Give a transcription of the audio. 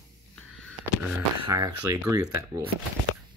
I actually agree with that rule.